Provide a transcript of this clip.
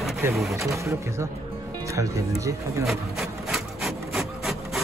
밑에 보고서 출력해서 잘 되는지 확인하면 됩니다.